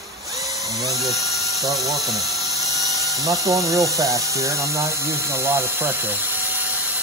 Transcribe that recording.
And then just start working it. I'm not going real fast here, and I'm not using a lot of pressure.